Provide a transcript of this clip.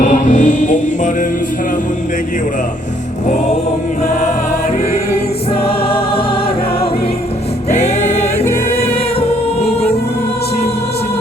목마른 사람은 내게 오라. 목마른 사람은 내게 무거운 짐진.